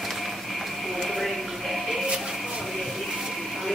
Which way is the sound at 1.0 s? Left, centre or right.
Centre.